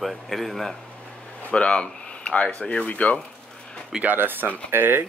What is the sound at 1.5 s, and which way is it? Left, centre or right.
Speech, left.